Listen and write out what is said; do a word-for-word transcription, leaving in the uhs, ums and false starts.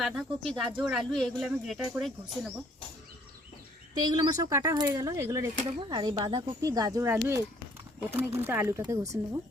বাঁধাকপি, গাজর, আলু এগুলো আমি গ্রেটার করে ঘষে নেবো। তো এইগুলো আমার সব কাটা হয়ে গেল, এগুলো রেখে দেবো। আর এই বাঁধাকপি, গাজর, আলু, প্রথমে কিন্তু আলুটাকে ঘষে নেবো।